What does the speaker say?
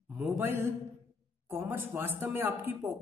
Mobile commerce वास्तव में आपकी।